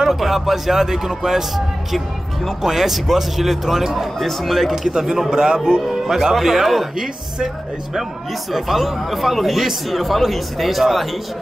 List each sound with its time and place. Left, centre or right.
0.0 s speech: centre
2.6 s speech: centre
5.3 s speech: centre
5.8 s speech: centre
8.5 s speech: centre